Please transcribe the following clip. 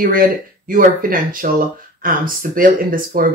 Period. You are financial stable in this 4